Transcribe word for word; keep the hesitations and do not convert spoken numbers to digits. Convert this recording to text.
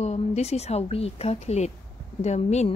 Um, this is how we calculate the mean.